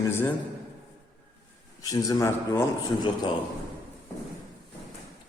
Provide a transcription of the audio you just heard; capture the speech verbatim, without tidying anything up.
Evimizin ikinci mərtəbə olan üçüncü otağı.